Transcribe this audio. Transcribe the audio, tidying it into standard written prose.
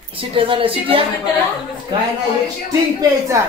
शिट्या झाल्या, शिट्या काय नाही, एक स्टिंग प्यायचा.